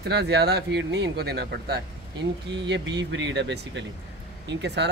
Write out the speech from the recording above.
इतना ज़्यादा फीड नहीं इनको देना पड़ता है। इनकी ये बीफ ब्रीड है बेसिकली, इनके सारा।